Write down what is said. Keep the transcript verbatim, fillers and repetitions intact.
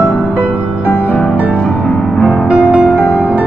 (no speech)